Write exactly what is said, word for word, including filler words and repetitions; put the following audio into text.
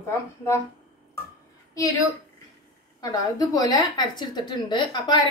എന്താ ഈ ഒരു കണ്ടോ, ഇതുപോലെ അരച്ചെടുത്തിട്ടുണ്ട്. അപ്പൊ.